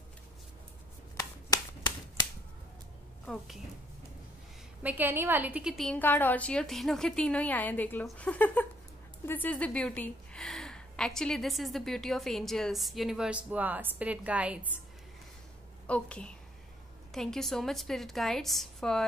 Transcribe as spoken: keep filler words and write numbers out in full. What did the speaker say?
Okay, मैं कहने वाली थी कि तीन कार्ड और चाहिए और तीनों के तीनों ही आए हैं, देख लो। This is the beauty, actually this is the beauty of angels, universe, बुआ, spirit guides. Okay, thank you so much spirit guides for.